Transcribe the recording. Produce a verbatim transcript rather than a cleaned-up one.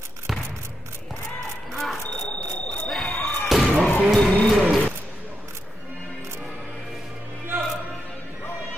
Okay, Neil.